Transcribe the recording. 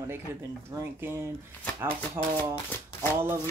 They could have been drinking alcohol. All of them.